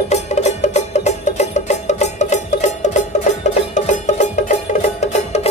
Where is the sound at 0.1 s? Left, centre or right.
Left.